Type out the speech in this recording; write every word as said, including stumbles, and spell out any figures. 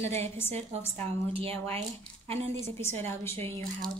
Another episode of Stylemo D I Y, and on this episode I'll be showing you how